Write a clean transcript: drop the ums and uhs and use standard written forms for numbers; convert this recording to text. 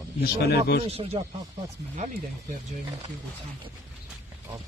Նշվել էր, որ շրջափակված մնալ իրենք դեռ Ջերմուկի ուղղությամբ։